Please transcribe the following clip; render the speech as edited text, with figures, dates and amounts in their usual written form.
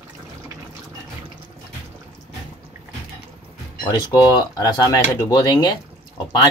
और इसको रसा में ऐसे डुबो देंगे और 5।